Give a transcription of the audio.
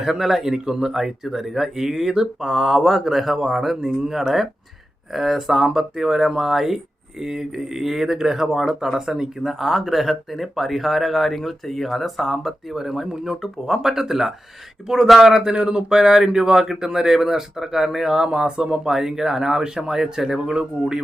ഗ്രഹനില എനിക്കൊന്ന് അയച്ചു തരിക. ഏത് പാവഗ്രഹമാണ് നിങ്ങളുടെ സാമ്പത്തികപരമായി ഏത് ഗ്രഹമാണ് തടസ്സം നിൽക്കുന്നത്, ആ ഗ്രഹത്തിന് പരിഹാര കാര്യങ്ങൾ ചെയ്യാതെ സാമ്പത്തികപരമായി മുന്നോട്ട് പോകാൻ പറ്റത്തില്ല. ഇപ്പോൾ ഉദാഹരണത്തിന് ഒരു 30,000 രൂപ കിട്ടുന്ന രേവതി നക്ഷത്രക്കാരന് ആ മാസം ഭയങ്കര അനാവശ്യമായ ചെലവുകൾ കൂടി.